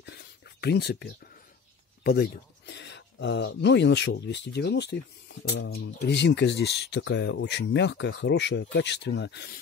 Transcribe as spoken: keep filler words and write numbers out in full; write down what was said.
В принципе, подойдет. Ну, я нашел двести девяностый. Резинка здесь такая очень мягкая, хорошая, качественная.